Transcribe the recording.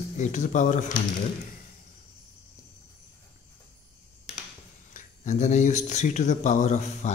8 to the power of 100, and then I use 3 to the power of 5.